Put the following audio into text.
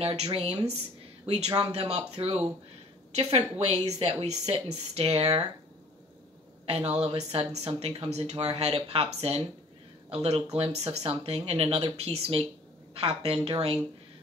Our dreams, we drum them up through different ways that we sit and stare, and all of a sudden something comes into our head, it pops in, a little glimpse of something, and another piece may pop in during